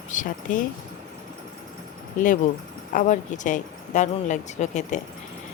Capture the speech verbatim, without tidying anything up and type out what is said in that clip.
সাথে লেবু, আবার কি চাই, দারুণ লাগছিল খেতে।